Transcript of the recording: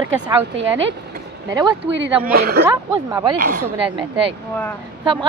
Rkas ɛawed tanit, mara wa twirid ammu yenqa, wa tzemmar bu ad as-isew bnadem atay. Wah.